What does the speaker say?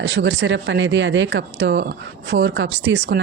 Sugar syrup అనేది అదే కప్తో 4 కప్స్ తీసుకున్నాను.